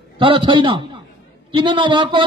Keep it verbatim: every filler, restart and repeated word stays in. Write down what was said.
तर छैन। किन नभएको?